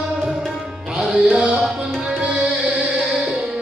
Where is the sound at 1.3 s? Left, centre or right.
Right.